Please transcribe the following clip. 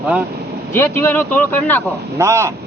હા. જે થયું એનો તોડ કરી નાખો. ના.